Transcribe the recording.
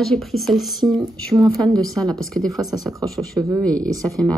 J'ai pris celle-ci, je suis moins fan de ça là parce que des fois ça s'accroche aux cheveux et ça fait mal.